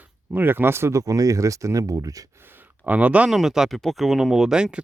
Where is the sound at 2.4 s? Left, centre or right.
Right.